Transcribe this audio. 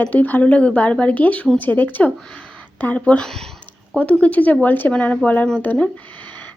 এতই ভালো লাগে, বারবার গিয়ে শুনছে, দেখছো। তারপর কত কিছু যে বলছে, মানে আর বলার মতো না।